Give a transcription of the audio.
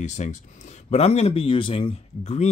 These things. But I'm going to be using green.